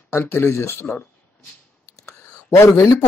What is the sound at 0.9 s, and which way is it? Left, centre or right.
Speech, left.